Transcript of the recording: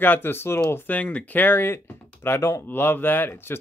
Got this little thing to carry it, but I don't love that. It's just